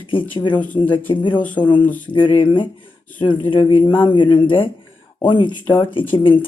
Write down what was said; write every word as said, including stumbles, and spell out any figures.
Büyükelçi Bürosu'ndaki büro sorumlusu görevimi sürdürebilmem yönünde on üç dört iki bin.